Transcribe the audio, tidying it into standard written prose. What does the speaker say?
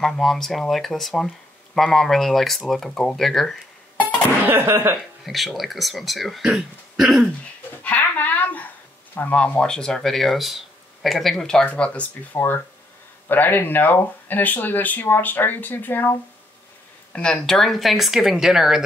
My mom's gonna like this one. My mom really likes the look of Golddigger. I think she'll like this one too. Hi, Mom! My mom watches our videos. Like, I think we've talked about this before, but I didn't know initially that she watched our YouTube channel. And then during Thanksgiving dinner in